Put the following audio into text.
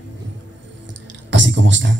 Así como está.